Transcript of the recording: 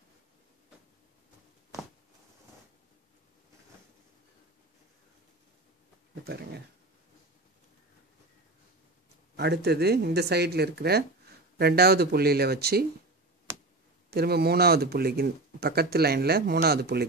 பாருங்க, அடுத்தது இந்த சைடில் இருக்கிற ரெண்டாவது புள்ளியில் வச்சு திரும்ப மூணாவது புள்ளிக்கு பக்கத்து லைனில் மூணாவது புள்ளிக்கு.